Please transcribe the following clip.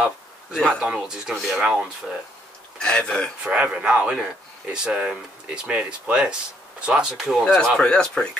Because McDonald's is going to be around for forever now, isn't it? It's made its place. So that's a cool one to have. That's pretty.